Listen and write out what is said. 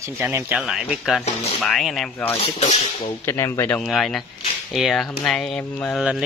Xin chào anh em trở lại với kênh Hàng Nhật Bãi anh em, rồi tiếp tục phục vụ cho anh em về đồ nghề nè. Thì hôm nay em lên.